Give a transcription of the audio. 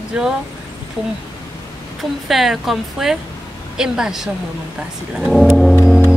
Yo pou m fè kò m fre e m pa janm wè moun pase la.